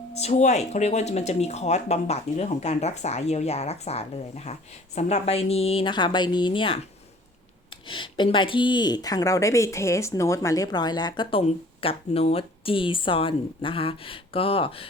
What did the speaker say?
ช่วยเขาเรียกว่ามันจะมีคอร์สบำบัดในเรื่องของการรักษาเยียวยารักษาเลยนะคะสำหรับใบนี้นะคะ ใบนี้เนี่ย เป็นใบที่ทางเราได้ไป test โน้ตมาเรียบร้อยแล้ว ก็ตรงกับโน้ต G ซอนนะคะ ก็